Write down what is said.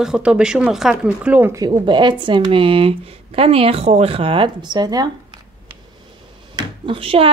צריך אותו בשום מרחק מכלום, כי הוא בעצם, כאן יהיה חור אחד, בסדר? עכשיו.